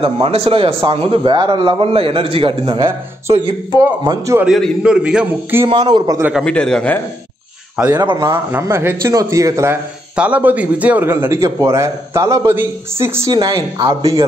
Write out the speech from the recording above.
அந்த மனசுல சாங் வந்து வேற லெவலில் எனர்ஜி காட்டியிருந்தாங்க. ஸோ இப்போ மஞ்சு வாரியர் இன்னொரு மிக முக்கியமான ஒரு படத்தில் கமிட் ஆயிருக்காங்க. அது என்ன பண்ணால், நம்ம ஹெச்னோ இயக்கத்தில் தளபதி விஜய் அவர்கள் நடிக்க போகிற தளபதி 69 அப்படிங்கிற